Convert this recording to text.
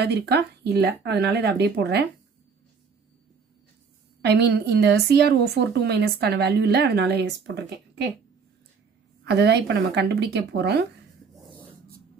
இருக்கா? இல்லை, அதனால இதை அப்படியே போடுறேன். ஐ மீன் இந்த CrO4 2- value இல்லை, அதனால எஸ் போட்டிருக்கேன். ஓகே, அதை தான் இப்போ நம்ம கண்டுபிடிக்க போகிறோம்.